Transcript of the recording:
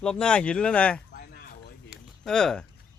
รอบหน้าหินแล้วนะ ไปหน้าหัวหิน เออ